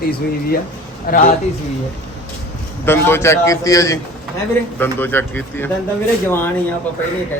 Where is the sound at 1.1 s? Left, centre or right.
Left.